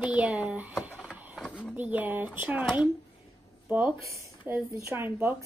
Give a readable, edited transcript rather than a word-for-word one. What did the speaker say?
The chime box. There's the chime box.